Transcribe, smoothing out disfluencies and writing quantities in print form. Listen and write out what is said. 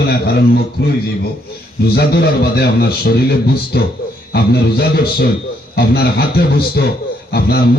না, কারণ মকরুহ হয়ে যাইব। রোজা ধরার বাদে আপনার শরীরে বুঝতো, আপনার রোজা ধরছেন, আপনার হাতে বুঝতো, আপনার।